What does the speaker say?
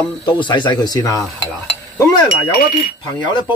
都洗洗佢先啦，係啦。咁咧嗱，有一啲朋友咧煲。